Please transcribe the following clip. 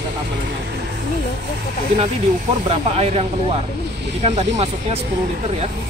Tabelnya itu. Jadi nanti diukur berapa air yang keluar. Jadi kan tadi masuknya 10 liter ya.